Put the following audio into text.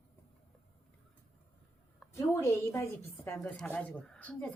겨울에 이 바지 비슷한 거 사가지고 진짜.